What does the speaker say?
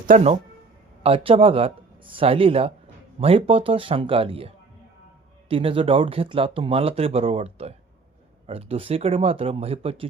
मित्रांनो, आजच्या भागात सायलीला महिपतवर शंका आली आहे. तिने जो डाऊट घेतला तो मला तरी बरोबर वाटतोय आणि दुसरीकडे मात्र महिपतची.